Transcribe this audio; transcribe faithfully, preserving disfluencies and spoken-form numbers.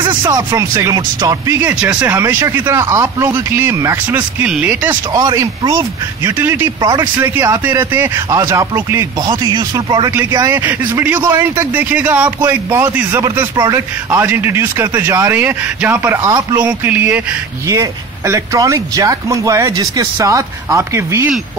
Saad from Cyclemotors dot P K। जैसे हमेशा की तरह आप लोगों के लिए मैक्सिमस की लेटेस्ट और improved utility products लेके आते रहते हैं। आज आप लोगों के लिए एक बहुत ही यूजफुल प्रोडक्ट लेके आए हैं। इस वीडियो को एंड तक देखिएगा, आपको एक बहुत ही जबरदस्त प्रोडक्ट आज इंट्रोड्यूस करते जा रहे हैं, जहां पर आप लोगों के लिए ये इलेक्ट्रॉनिक जैक मंगवाया है, जिसके साथ आपके व्हील।